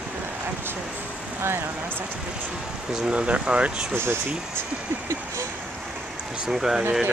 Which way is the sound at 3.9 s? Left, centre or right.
Right.